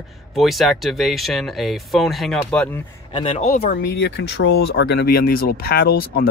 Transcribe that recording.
Voice activation, a phone hang up button, and then all of our media controls are going to be on these little paddles on the